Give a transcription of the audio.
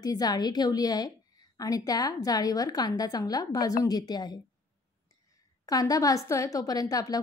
ती जाळी ठेवली आहे आणि त्या जाळीवर कांदा चांगला भाजून घेते आहे. कांदा भाजतोय तोपर्यंत आपला.